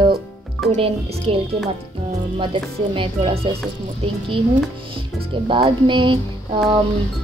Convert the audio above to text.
Wooden scale के मदद से मैं थोड़ा सा उसे स्मूथिंग की हूँ। उसके बाद में।